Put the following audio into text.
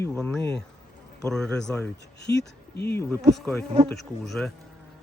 Вони прорізають хід і випускають маточку вже.